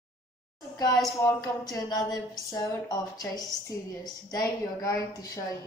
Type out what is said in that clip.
What's up guys, welcome to another episode of Chasey Studios. Today we are going to show you